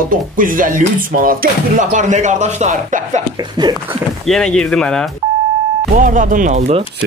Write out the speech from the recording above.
953 manat. Götürün aparın ne qardaşlar. Yenə girdi mənə. Bu arada adın nə oldu?